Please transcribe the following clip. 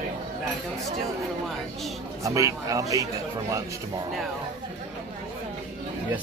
Don't steal it for lunch. I'm eating it for lunch tomorrow. No. Yes.